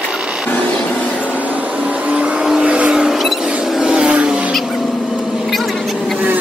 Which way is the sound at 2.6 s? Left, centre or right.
Right.